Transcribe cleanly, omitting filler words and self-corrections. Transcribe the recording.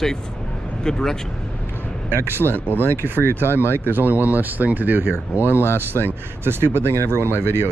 Safe, good direction. Excellent. Well, thank you for your time, Mike. There's only one last thing to do here. One last thing. It's a stupid thing in every one of my videos.